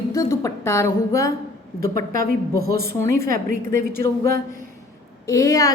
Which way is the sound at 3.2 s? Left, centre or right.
Right.